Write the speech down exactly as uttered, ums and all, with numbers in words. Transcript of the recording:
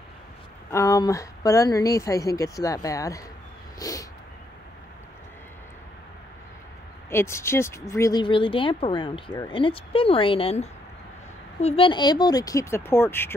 Um, but underneath I think it's that bad. It's just really, really damp around here, and it's been raining. We've been able to keep the porch